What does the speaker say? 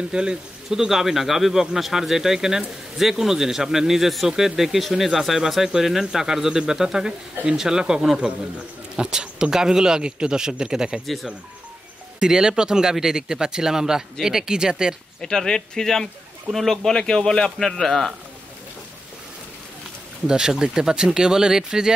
কিনতে হলে শুধু গাভী না, গাভী বকনা ষাঁড় যেটাই কেনেন, যে কোনো জিনিস আপনি নিজের চোখে দেখে শুনে যাচাই বাছাই করে নেন। টাকার যদি ব্যথা থাকে ইনশাল্লাহ কখনো ঠকবেন না। আচ্ছা, তো গাভীগুলো আগে একটু দর্শকদেরকে দেখাই। জি চলেন। সিরিয়ালের প্রথম গাভীটাই দেখতে পাচ্ছিলাম আমরা, এটা কি জাতের? এটা রেড ফ্রিজিয়ান, কোনো লোক বলে, কেউ বলে আপনার দর্শক দেখতে পাচ্ছেন, কেউ বলে রেড ফ্রিজিয়ান।